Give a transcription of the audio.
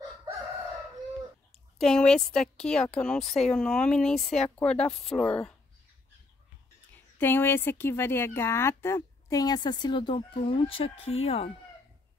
Tenho esse daqui, ó, que eu não sei o nome, nem sei a cor da flor. Tenho esse aqui, variegata. Tem essa Silodopuntia aqui, ó.